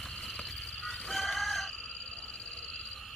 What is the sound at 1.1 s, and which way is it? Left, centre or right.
Chicken, centre.